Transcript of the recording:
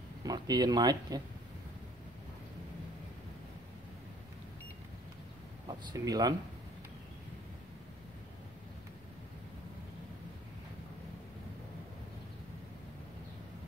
Makin naik ya. 49.